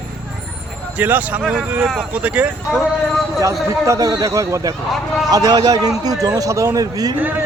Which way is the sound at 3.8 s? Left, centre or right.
Right.